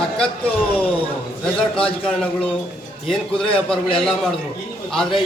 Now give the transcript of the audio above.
ಸಖತ್ತು ರೆಸಾರ್ಟ್ ರಾಜಕಾರಣಗಳು, ಏನು ಕುದುರೆ ವ್ಯಾಪಾರಗಳು ಎಲ್ಲ ಮಾಡಿದ್ರು. ಆದರೆ.